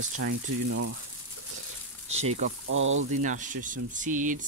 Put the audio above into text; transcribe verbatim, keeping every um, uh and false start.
Just trying to, you know, shake off all the nasturtium seeds.